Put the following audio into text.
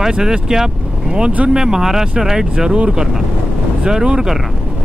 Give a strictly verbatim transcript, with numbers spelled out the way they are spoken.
I suggest कि आप monsoon में महाराष्ट्र राइड ज़रूर करना, ज़रूर करना।